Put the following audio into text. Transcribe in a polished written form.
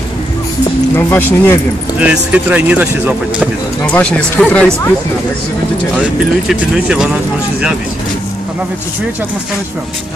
No właśnie nie wiem. Że jest chytra i nie da się złapać na takie coś. No właśnie, jest chytra i sprytna, także będzie ciężko. Ale pilnujcie, pilnujcie, bo ona może się zjawić. Panowie, czy czujecie atmosferę świąt?